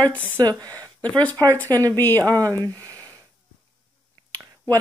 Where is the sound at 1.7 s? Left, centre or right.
Right.